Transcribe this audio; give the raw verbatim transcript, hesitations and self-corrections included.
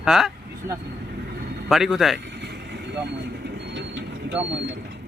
হ্যাঁ, কৃষ্ণা সিং। বাড়ি কোথায়? দীঘা মহেন্দ্র, দীঘা মহেন্দ্র।